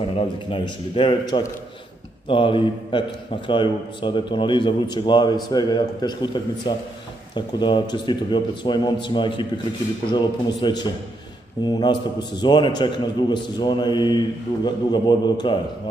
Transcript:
Razlike najviše ili 9 čak, ali eto, na kraju sada je to analiza vruće glave i svega, jako teška utakmica, tako da čestito bi opet svojim momcima, ekipi Krke bi poželeo puno sreće u nastavku sezone, čeka nas duga sezona i duga, duga borba do kraja.